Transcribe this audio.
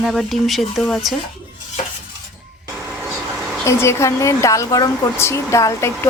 আবার ডিম সেদ্ধও আছে। এই যে এখানে ডাল গরম করছি, ডালটা একটু।